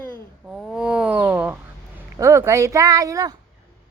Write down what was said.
โอ้ เออ ไก่ตาอยู่แล้ว